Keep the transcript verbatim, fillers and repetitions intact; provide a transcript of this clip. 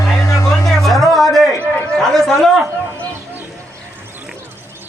ચલો આગે. ચાલો ચાલો.